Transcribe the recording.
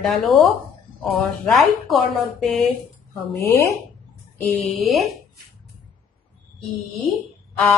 डालो और right corner पे हमें A E।